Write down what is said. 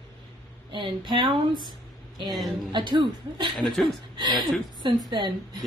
And pounds and a tooth. And a tooth. And a tooth. Since then.